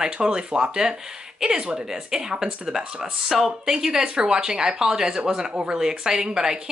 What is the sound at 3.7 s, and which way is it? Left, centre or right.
Speech, centre.